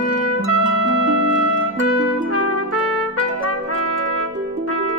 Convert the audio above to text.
(no speech)